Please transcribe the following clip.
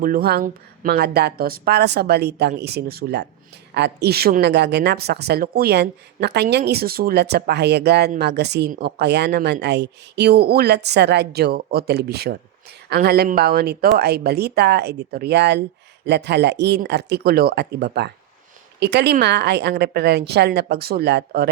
Makabuluhang mga datos para sa balitang isinusulat at isyung nagaganap sa kasalukuyan na kanyang isusulat sa pahayagan, magasin o kaya naman ay iuulat sa radyo o telebisyon. Ang halimbawa nito ay balita, editorial, lathalain, artikulo at iba pa. Ikalima ay ang referensyal na pagsulat o.